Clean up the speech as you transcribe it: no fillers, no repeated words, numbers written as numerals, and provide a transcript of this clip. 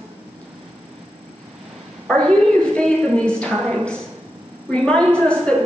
Our UU faith in these times reminds us that